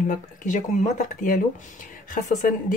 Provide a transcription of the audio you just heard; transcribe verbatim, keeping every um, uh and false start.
كي جاكم المذاق ديالو، خاصة.